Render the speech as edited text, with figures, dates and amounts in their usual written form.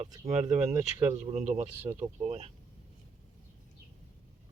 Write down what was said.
Artık merdivenle çıkarız bunun domatesini toplamaya.